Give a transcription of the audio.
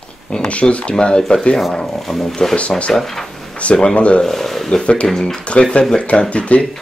Une chose qui m'a épaté en m'intéressant à ça, c'est vraiment le fait qu'une très faible quantité.